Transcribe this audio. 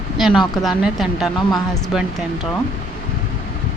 నేను ఒకదాన్నే తింటాను, మా హస్బెండ్ తినరు.